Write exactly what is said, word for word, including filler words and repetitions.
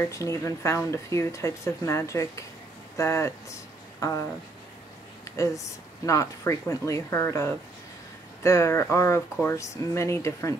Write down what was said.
And even found a few types of magic that uh, is not frequently heard of. There are, of course, many different